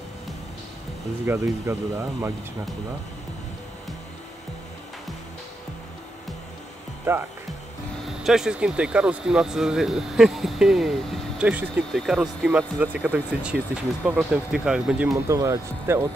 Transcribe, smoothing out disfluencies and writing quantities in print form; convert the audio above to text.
Zgaduj, zgaduda, magiczna kula. Tak. Cześć wszystkim, tutaj Karol z Klimatyzacji. Cześć wszystkim, tutaj Karol z Klimatyzacja Katowice. Dzisiaj jesteśmy z powrotem w Tychach. Będziemy montować te oto